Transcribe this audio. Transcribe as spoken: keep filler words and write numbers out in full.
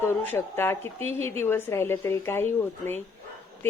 करू शकता. कितीही दिवस राहिले तरी काही होत नाही.